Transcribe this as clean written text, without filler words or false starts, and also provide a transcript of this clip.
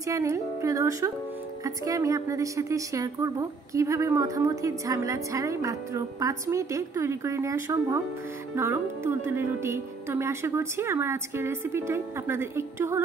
Channel. প্রিয় দর্শক, আজকে আমি আপনাদের সাথে শেয়ার করব কিভাবে মথামথির ঝামেলা ছাড়াই মাত্র 5 মিনিটে তৈরি করে নেওয়া সম্ভব নরম তুলতুলে রুটি। তো আমি আশা করছি আমার আজকের রেসিপিটাই আপনাদের একটু হলেও